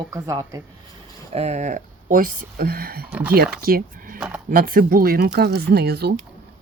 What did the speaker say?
Показати. Ось дітки на цибулинках знизу.